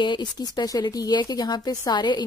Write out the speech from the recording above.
इसकी स्पेशलिटी ये है कि यहाँ पे सारे।